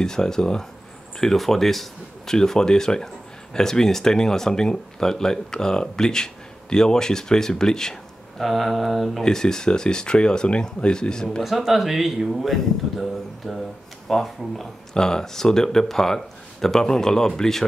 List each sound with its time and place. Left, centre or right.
0.0 s speech: centre
8.5 s speech: centre
9.2 s speech: centre
11.4 s speech: centre
15.0 s speech: centre